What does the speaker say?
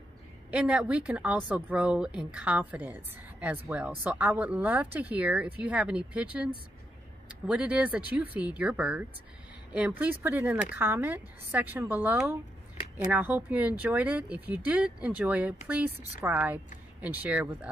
and that we can also grow in confidence as well. So I would love to hear if you have any pigeons, what it is that you feed your birds, and please put it in the comment section below. And I hope you enjoyed it. If you did enjoy it, please subscribe and share with others.